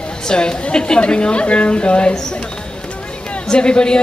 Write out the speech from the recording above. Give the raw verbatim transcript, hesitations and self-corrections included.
Sorry, covering our ground, guys. Is everybody